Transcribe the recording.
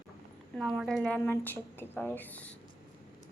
നമ്മുടെ ലെമൺ ചെത്തി ഗൈസ്.